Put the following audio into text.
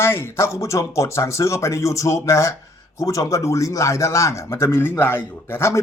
ถ้าคุณผู้ชมกดสั่งซื้อเข้าไปใน YouTube นะฮะคุณผู้ชมก็ดูลิงก์ไลน์ด้านล่างอ่ะมันจะมีลิงก์ไลน์อยู่ แต่ถ้าไม่